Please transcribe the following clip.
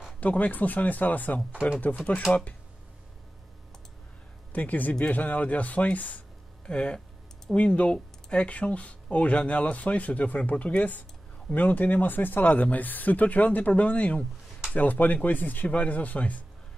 Então como é que funciona a instalação? Vai no teu Photoshop, tem que exibir a janela de ações, Window Actions ou janela ações, se o teu for em português. O meu não tem nenhuma ação instalada, mas se o teu tiver não tem problema nenhum. Elas podem coexistir várias ações.